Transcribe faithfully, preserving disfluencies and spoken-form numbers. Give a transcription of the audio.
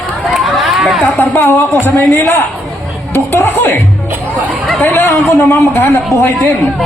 Nagtatrabaho ako sa Maynila. Doktor ako eh. Kailangan ko naman maghanap buhay din.